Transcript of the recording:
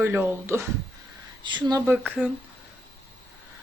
Böyle oldu. Şuna bakın.